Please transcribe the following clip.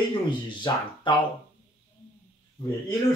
Yooj yim zam tau, vim ib lub.